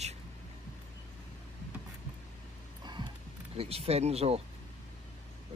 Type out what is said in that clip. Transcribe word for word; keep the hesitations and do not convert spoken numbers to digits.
But it's Fenzo.